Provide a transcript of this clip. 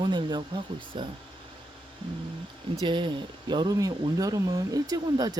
내보내려고 하고 있어요. 이제 여름이 올여름은 일찍 온다지.